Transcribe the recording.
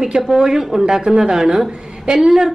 മിക്കപ്പോഴും ഉണ്ടാക്കുന്നതാണ്. എല്ലാവർക്കും.